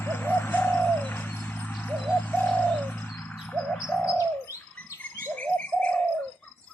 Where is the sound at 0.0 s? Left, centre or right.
Left.